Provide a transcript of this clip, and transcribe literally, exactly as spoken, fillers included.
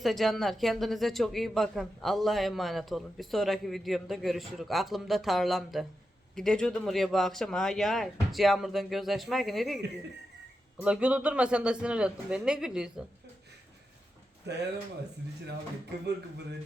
Canlar, kendinize çok iyi bakın. Allah'a emanet olun. Bir sonraki videomda görüşürüz. Aklımda tarlamdı. Gideciyordum oraya bu akşam. Ha ya. Yağmurdan göz açmaya ki nereye gidiyorsun? Ula gülüp durma, sen de sinir ettin beni. Ne gülüyorsun? Dayanamazsın için abi, kıpır kıpır.